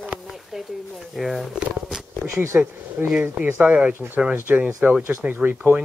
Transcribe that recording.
They do move. Yeah. But she said, the estate agent turned around to Jenny and said, oh, it just needs repointing.